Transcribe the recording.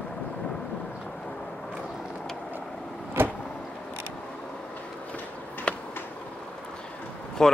Vor